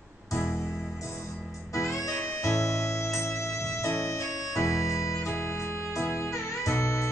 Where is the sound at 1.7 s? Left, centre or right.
Left.